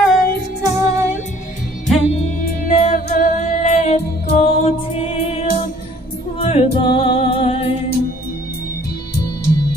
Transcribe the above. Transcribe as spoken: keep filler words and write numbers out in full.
Lifetime and never let go till we're gone.